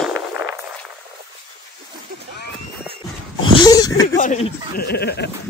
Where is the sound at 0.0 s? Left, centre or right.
Centre.